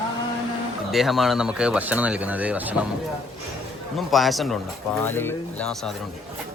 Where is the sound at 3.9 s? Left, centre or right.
Centre.